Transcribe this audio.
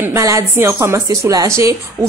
Maladi an kòmanse soulaje, ou.